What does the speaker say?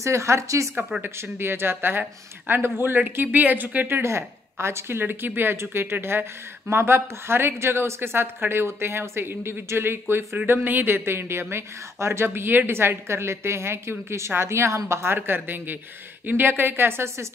उसे हर चीज़ का प्रोटेक्शन दिया जाता है। एंड वो लड़की भी एजुकेटेड है, आज की लड़की भी एजुकेटेड है, माँ बाप हर एक जगह उसके साथ खड़े होते हैं, उसे इंडिविजुअली कोई फ्रीडम नहीं देते इंडिया में। और जब ये डिसाइड कर लेते हैं कि उनकी शादियां हम बाहर कर देंगे, इंडिया का एक ऐसा सिस्टम।